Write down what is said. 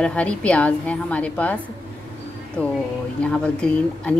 हरी प्याज है हमारे पास, तो यहाँ पर ग्रीन अनियन।